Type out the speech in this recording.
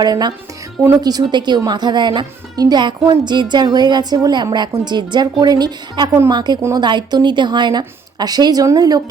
না, কোনো কিছুতে কেউ মাথা দেয় না। কিন্তু এখন যে যার হয়ে গেছে বলে আমরা এখন যে যার করে নিই, এখন মাকে কোনো দায়িত্ব নিতে হয় না। আর সেই জন্যই লক্ষ্মী।